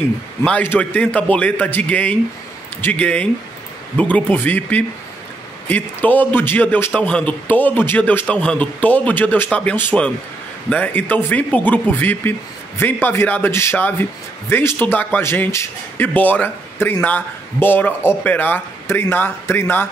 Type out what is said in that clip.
Mais de 80 boletas de gain, do grupo VIP. E todo dia Deus está honrando, todo dia Deus está honrando, todo dia Deus está abençoando, né? Então vem pro grupo VIP, vem pra virada de chave, vem estudar com a gente e bora treinar, bora operar, treinar, treinar.